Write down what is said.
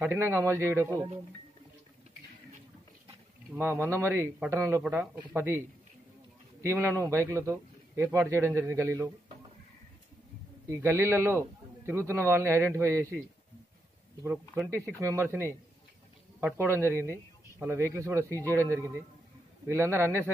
కఠినంగా అమలు చేయుటకు మా మందమర్రి పట్టణం లోపల ఒక 10 టీంలను బైకులతో ఏర్పాటు చేయడం జరిగింది. గల్లీలో ఈ గల్లీలలో తిరుగుతున్న వాళ్ళని ఐడెంటిఫై చేసి ఇప్పుడు 26 మెంబర్స్ని పట్టుకోవడం జరిగింది. వాళ్ళ వెహికల్స్ కూడా సీజ్ చేయడం జరిగింది. వీళ్ళందరూ అన్నెసరీ.